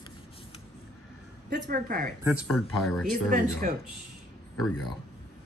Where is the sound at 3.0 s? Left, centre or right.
Right.